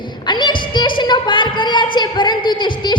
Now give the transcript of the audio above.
અનેક સ્ટેશનો પાર કર્યા છે, પરંતુ તે સ્ટેશન.